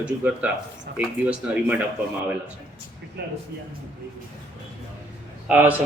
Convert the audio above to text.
રજૂ કરતા એક દિવસના રિમાન્ડ આપવામાં આવેલા છે. કેટલા રૂપિયાનું? આ.